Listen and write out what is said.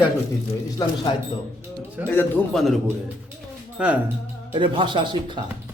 ঐতিহ্য, ইসলামী সাহিত্য, এটা ধূমপানের উপরে, হ্যাঁ, এটা ভাষা শিক্ষা।